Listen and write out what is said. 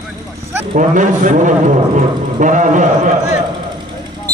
19 गोरखपुर बराबर।